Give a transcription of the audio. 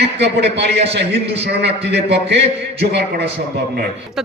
এক কাপড়ে পালিয়ে আসা হিন্দু শরণার্থীদের পক্ষে জোগাড় করা সম্ভব নয়।